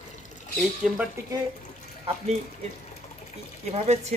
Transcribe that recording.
এই চেম্বারটিকে আপনি এভাবে।